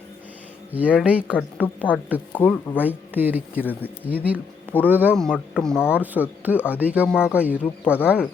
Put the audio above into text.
எடை கட்டுப்பாட்டுக்குள் வைத்திருக்கிறது. இதில் புரதம் மற்றும் நார்ச்சத்து அதிகமாக இருப்பதால்.